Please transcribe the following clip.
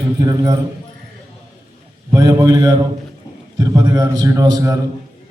కిరణ్ గారు, బయ్యమొగిలి గారు, తిరుపతి గారు, శ్రీనివాస్ గారు,